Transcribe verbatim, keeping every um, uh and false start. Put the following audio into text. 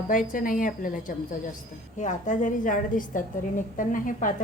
दाबायचं नाही आहे आपल्याला चमचा जास्त. हे आता जरी जाड दिसतात तरी निघताना हे पातळ.